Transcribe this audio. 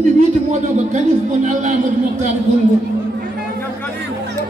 Wiide moɗon ko kalif mon Allah Amadou Mokhtar Gongo.